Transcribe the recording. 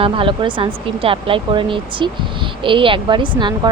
ভালো করে সানস্ক্রিনটা অ্যাপ্লাই করে নিচ্ছি। এই একবারই স্নান করা।